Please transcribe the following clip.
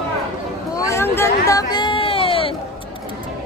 Uy, ang ganda, be!